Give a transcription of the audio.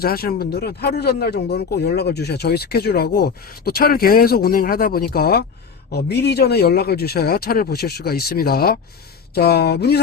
하시는 분들은 하루 전날 정도는 꼭 연락을 주셔야 저희 스케줄하고 또 차를 계속 운행을 하다 보니까 미리 전에 연락을 주셔야 차를 보실 수가 있습니다. 자, 문의.